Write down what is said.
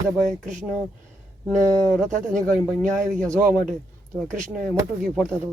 ભાઈ કૃષ્ણ ને રથયાત્રા નીકળી, ભાઈ ત્યાં આવી ગયા જોવા માટે. તો કૃષ્ણએ મટુકી ફોડતા હતા.